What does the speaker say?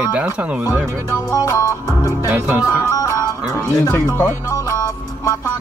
Hey, downtown over there, bro. Downtown Street. You didn't take your car?